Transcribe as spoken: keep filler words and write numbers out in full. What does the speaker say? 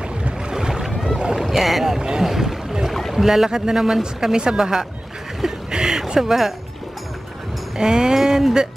Yan. Lalakad na naman kami sa baha. Sa baha. And